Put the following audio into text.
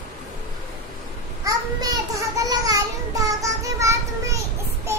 अब मैं धागा लगा रही हूँ। धागा के बाद मैं इस पे।